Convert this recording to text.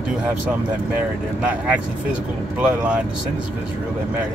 Do have some that married. They're not actually physical bloodline descendants of Israel that married.